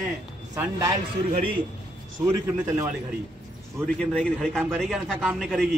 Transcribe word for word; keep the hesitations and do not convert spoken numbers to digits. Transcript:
सन dial सूर्य घड़ी, सूर्य किरण चलने वाली घड़ी। सूर्य किरण रहेगी घड़ी काम करेगी, अन्यथा काम नहीं करेगी।